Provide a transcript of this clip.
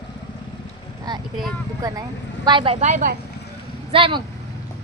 इकडे एक दुकान आहे. Bye bye bye bye, जाय मग.